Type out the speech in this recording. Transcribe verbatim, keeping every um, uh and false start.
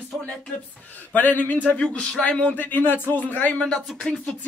Adlibs. Bei deinem Interview Geschleime und den inhaltslosen Reimen, dazu klingst du